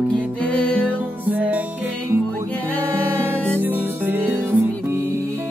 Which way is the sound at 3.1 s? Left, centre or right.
Right.